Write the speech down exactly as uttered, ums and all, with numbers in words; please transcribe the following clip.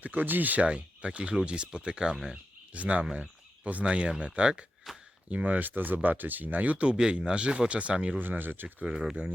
Tylko dzisiaj takich ludzi spotykamy, znamy, poznajemy, tak? I możesz to zobaczyć i na YouTubie, i na żywo czasami różne rzeczy, które robią.